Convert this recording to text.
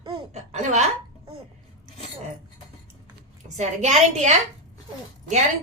అనవా? సరే, గ్యారంటీయా? గ్యారంటీ.